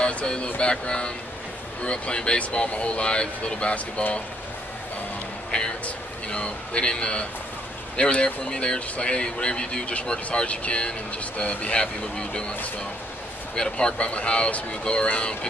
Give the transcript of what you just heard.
I'll tell you a little background. Grew up playing baseball my whole life, little basketball. Parents, you know, they didn't. They were there for me. They were just like, hey, whatever you do, just work as hard as you can and just be happy with what you're doing. So we had a park by my house. We would go around, pick